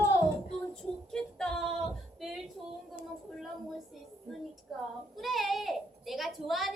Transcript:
넌 좋겠다. 매일 좋은 것만 골라 먹을 수 있으니까. 그래, 내가 좋아하는.